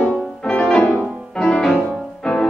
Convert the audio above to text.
(no speech)